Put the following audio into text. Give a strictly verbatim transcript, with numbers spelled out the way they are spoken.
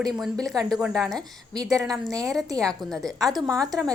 മുൻപിൽ കണ്ടുകൊണ്ടാണ് വിതരണം നേരത്തെയാക്കുന്നത്. അതുമാത്രമല്ല.